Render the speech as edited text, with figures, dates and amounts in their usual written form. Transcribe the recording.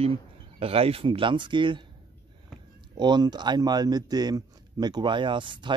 Reifen Glanzgel und einmal mit dem Meguiar's.